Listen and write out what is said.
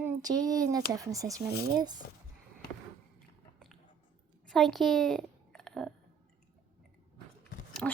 Ki, nə tərəfini seçməliyik? Sanki.